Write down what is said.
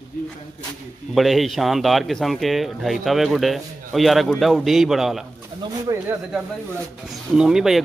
बड़े ही शानदार किस्म के 2.5 तवे गुड्डे। और यार गुड्डा उड्डे ही बड़ा वाला। नोमी भाई। नोमी भाई।